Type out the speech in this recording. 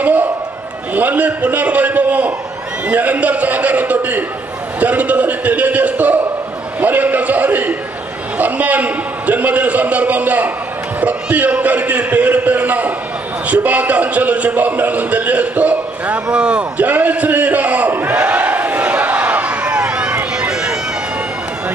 మళ్ళీ పునర్వైభవం మీ అందరి సహకారంతో జరుగుతుందని తెలియజేస్తూ, మరి ఒక్కసారి హనుమాన్ జన్మదిన సందర్భంగా ప్రతి ఒక్కరికి పేరు పేరున శుభాకాంక్షలు, శుభాకాంక్షలు తెలియజేస్తూ జై శ్రీరామ్.